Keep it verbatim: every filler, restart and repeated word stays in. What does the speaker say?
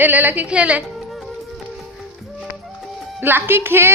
লে লাকি, খেলে লাকি, খেয়ে।